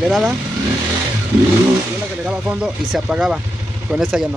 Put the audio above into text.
Acelerada, yo la aceleraba a fondo y se apagaba. Con esta ya no.